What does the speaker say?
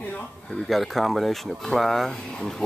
Here we got a combination of ply and